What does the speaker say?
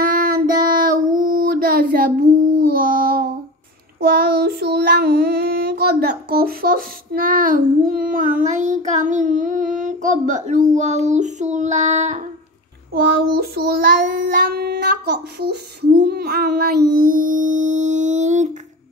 Dawuda zabura. Wa rusulan qad qasasnahum 'alaika min qablu wa rusulan lam naqsushum 'alaik.